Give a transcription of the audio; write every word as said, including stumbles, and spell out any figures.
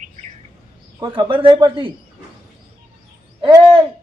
કોઈ ખબર નહીં પડતી. એ.